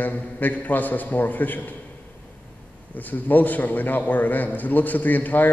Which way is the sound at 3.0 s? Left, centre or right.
Left.